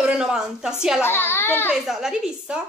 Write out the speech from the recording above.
Euro, sia compresa la rivista.